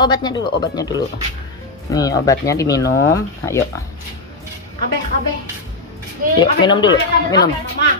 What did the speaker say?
Obatnya dulu, obatnya dulu. Nih, obatnya diminum. Ayo. Kabeh, kabeh. Yuk, minum dulu, minum.